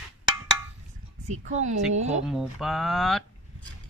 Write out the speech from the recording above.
ซี่โครงหมู ซี่โครงหมู ป๊าด